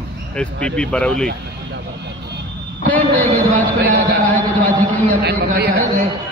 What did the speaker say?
SPB Barauli. कौन नए गेंदबाज को लाया जा रहा है गेंदबाजी के लिए, हम देखना चाहेंगे।